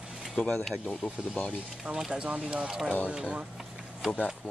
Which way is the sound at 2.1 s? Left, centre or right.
Right.